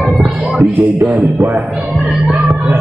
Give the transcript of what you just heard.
DJ Damage, boy.